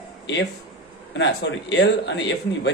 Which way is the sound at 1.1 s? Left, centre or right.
Left.